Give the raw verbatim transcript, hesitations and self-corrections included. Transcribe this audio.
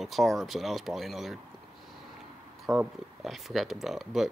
Carb, so that was probably another carb I forgot about. But.